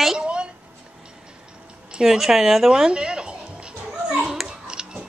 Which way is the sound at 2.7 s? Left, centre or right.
Right.